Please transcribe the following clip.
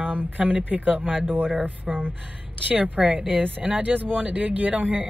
I'm coming to pick up my daughter from cheer practice, and I just wanted to get on here.